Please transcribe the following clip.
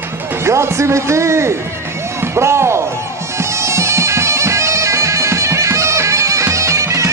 Grazie Meti, bravo!